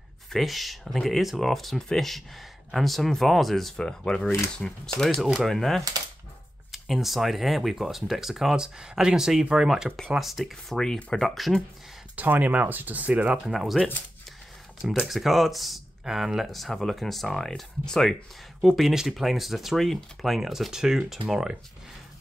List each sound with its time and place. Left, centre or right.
0.3 s speech: centre
3.7 s speech: centre
5.5 s speech: centre
10.4 s speech: centre
12.2 s speech: right
13.5 s speech: centre
18.6 s speech: centre